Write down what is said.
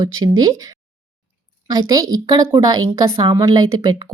వచ్చింది. అయితే ఇక్కడ కూడా ఇంకా సామాన్లు అయితే.